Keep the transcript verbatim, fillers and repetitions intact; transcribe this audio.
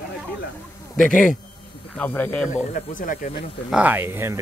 ¿De qué? No freguemos. Le puse la que menos tenía. Ay, Henry.